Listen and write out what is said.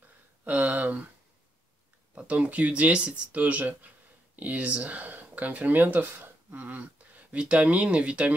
Потом Q10 тоже из коферментов. Витамины.